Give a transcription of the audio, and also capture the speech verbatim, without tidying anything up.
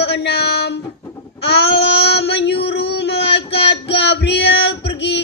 Keenam, Allah menyuruh malaikat Gabriel pergi.